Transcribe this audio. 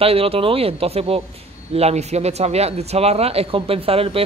Y del otro no, y entonces pues la misión de esta barra es compensar el peso.